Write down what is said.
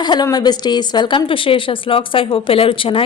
Hello my besties, welcome to Shreyas's vlogs. I hope ಎಲ್ಲರೂ ಚೆನ್ನಾಗಿ.